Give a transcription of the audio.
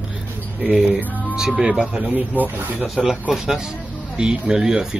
Siempre me pasa lo mismo, empiezo a hacer las cosas y me olvido de filmar.